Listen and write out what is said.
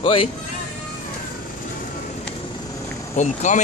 Oi. Homecoming.